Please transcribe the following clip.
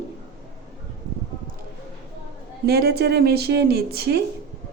নেড়ে চেড়ে মিশিয়ে নিচ্ছি।